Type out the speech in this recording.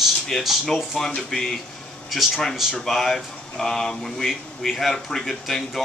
It's no fun to be just trying to survive. When we had a pretty good thing going.